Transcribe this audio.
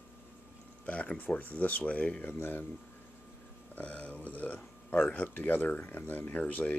Back and forth this way, and then with a are hooked together, and then here's a